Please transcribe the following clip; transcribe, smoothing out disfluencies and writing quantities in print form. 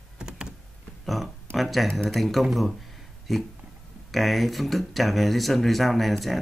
Đó, bạn trả về thành công rồi thì cái phương thức trả về JSON result này sẽ.